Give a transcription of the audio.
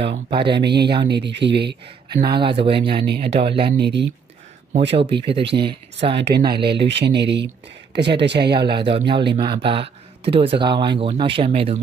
ဘာတံပင်ရောက်နေသည်ဖြစ်၍အနားကစပွဲများနှင့်အတော်လှမ်းနေသည်။မိုးချုပ်ပြီဖြစ်သဖြင့်စာအတွင်း၌လည်းလူရှင်းနေသည်။တစ်ချက်တစ်ချက်ရောက်လာသောမြောက်လင်မအပသူတို့စကားဝိုင်းကိုနှောက်ယှက်မဲ့သူ။